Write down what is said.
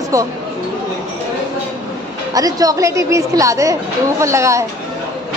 उसको। अरे चॉकलेटी पीस खिला दे, जो ऊपर लगा है।